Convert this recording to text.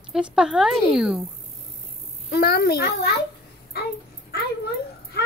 It's behind you. Mommy. I want.